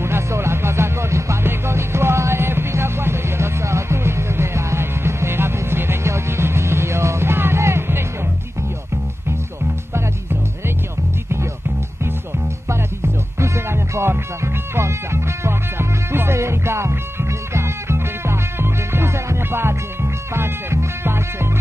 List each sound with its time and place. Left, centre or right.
0.0 s music: right
12.6 s music: right